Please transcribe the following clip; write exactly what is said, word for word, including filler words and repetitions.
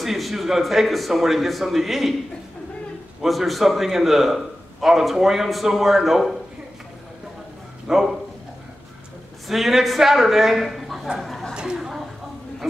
See if she was gonna take us somewhere to get something to eat. Was there something in the auditorium somewhere? Nope. Nope. See you next Saturday. And